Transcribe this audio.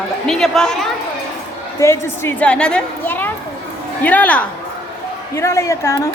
நீங்கப்பா? தேஜ் ஸ்ரீஜா. என்னது? இறாலா? இறாலைய காணோம்.